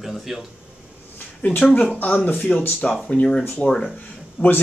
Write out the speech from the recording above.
Be on the field. In terms of on the field stuff when you were in Florida, was